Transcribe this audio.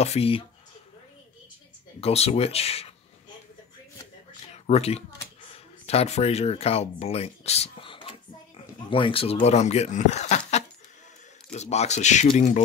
Tuffy Gosewich, rookie. Todd Frazier, Kyle Blanks. Blanks is what I'm getting. This box is shooting.